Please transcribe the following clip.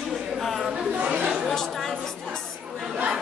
Which time is this? When